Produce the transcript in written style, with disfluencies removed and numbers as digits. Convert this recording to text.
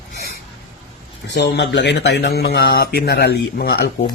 So maglagay na tayo ng mga pinarali, mga alcohol.